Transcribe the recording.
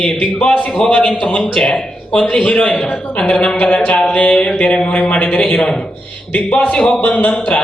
Big ಬಾಸಿಗೆ ಹೋಗೋಕ್ಕಿಂತ ಮುಂಚೆ only heroine ಅಂದ್ರೆ ನಮ್ಗೆಲ್ಲ ಚಾರ್ಲಿ ಬೇರೆ ಮೂವಿ ಮಾಡಿದರೆ ಹೀರೋಯಿನ್. ಬಿಗ್ ಬಾಸಿಗೆ ಹೋಗಿ ಬಂದ ನಂತರ.